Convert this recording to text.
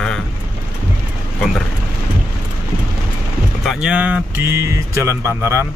counter. Letaknya di Jalan Pantaran,